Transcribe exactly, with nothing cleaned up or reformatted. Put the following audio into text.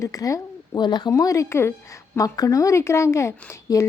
இருக்கிற உலகமும் இருக்குது, மக்களும் இருக்கிறாங்க.